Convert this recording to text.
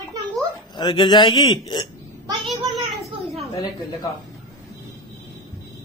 अरे गिर जाएगी। भाई एक बार मैं इसको पहले लगा।